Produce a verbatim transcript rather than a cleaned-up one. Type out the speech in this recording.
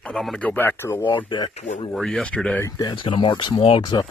And I'm gonna go back to the log deck to where we were yesterday. Dad's gonna mark some logs up.